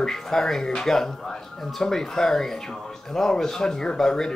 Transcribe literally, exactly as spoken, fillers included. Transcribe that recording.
Firing a gun and somebody firing at you, and all of a sudden you're about ready.